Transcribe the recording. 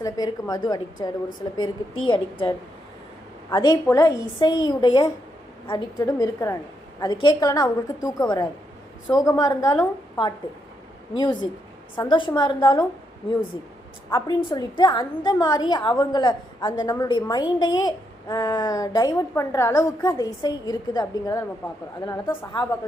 சில பேருக்கு மது அடிக்டட், ஒரு சில பேருக்கு டீ அடிக்டட், அதே போல் இசையுடைய அடிக்டடும் இருக்கிறாங்க. அது கேட்கலன்னா அவங்களுக்கு தூக்கம் வராது. சோகமாக இருந்தாலும் பாட்டு, மியூசிக், சந்தோஷமாக இருந்தாலும் மியூசிக் அப்படின்னு சொல்லிட்டு அந்த மாதிரி அவங்கள அந்த நம்மளுடைய மைண்டையே டைவர்ட் பண்ணுற அளவுக்கு அந்த இசை இருக்குது அப்படிங்கிறத நம்ம பார்க்குறோம். அதனால தான் சஹாபாக்கள்.